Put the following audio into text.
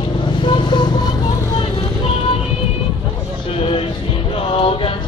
Przyjść drogę.